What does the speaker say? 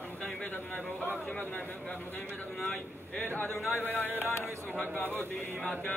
מבית אדוני, ברוך הבא בשם אדוני, אנחנו מבית אדוני, אל אדוני וירא לנו ישוחק באבותים. עד כאן.